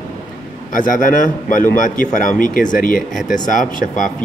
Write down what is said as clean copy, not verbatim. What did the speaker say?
आज़ादाना मालूमात की फराहमी के ज़रिए एहतसाब, शफाफियत।